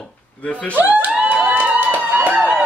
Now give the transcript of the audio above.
The official.